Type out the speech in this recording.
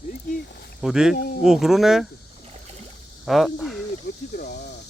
메기. 어디? 오, 그러네. 아. 어쩐지 버티더라.